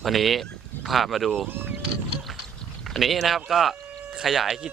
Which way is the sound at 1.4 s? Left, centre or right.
Right.